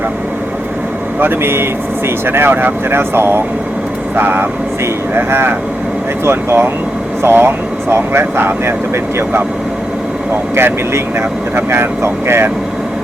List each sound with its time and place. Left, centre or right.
1.2 s speech: right
10.5 s speech: right